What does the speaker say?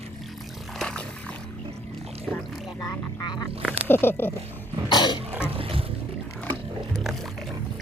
เรียบร้อยแล้ว ตายแล้ว